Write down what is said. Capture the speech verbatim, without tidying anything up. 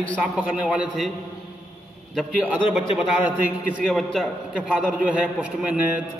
सांप पकड़ने वाले थे, जबकि अदर बच्चे बता रहे थे कि किसी के बच्चा के फादर जो है पोस्टमैन है।